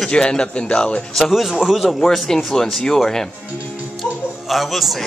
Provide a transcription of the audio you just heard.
You end up in Dali? So who's a worse influence, you or him? I will say.